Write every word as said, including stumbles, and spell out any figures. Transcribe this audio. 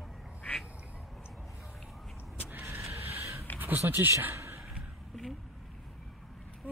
Вкуснотища. Угу.